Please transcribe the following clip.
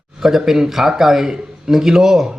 ก็จะเป็นขาไก่1กิโล